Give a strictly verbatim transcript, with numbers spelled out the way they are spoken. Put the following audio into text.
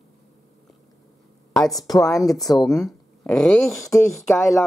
Als Prime gezogen. Richtig geiler.